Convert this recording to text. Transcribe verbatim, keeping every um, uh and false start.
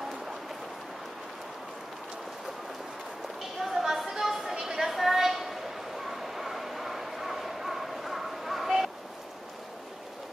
どうぞまっすぐお進みください。